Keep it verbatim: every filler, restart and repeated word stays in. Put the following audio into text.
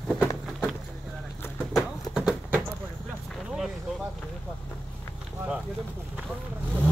Debe quedar aquí, aquí, ¿no? Ah, por el plástico, ¿no? Sí, es fácil, es fácil. Vale, yo te empujo. No, no, tranquilo.